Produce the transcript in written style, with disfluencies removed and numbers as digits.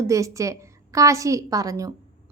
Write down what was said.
ഉദ്ദേശിച്ച് കാശി പറഞ്ഞു.